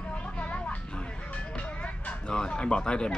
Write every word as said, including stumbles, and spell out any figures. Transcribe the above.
Rồi, anh bỏ tay để.